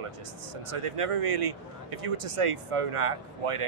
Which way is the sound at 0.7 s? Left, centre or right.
Right.